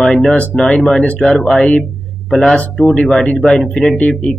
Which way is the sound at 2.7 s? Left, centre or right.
Left.